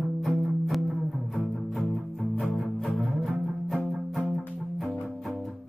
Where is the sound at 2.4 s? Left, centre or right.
Centre.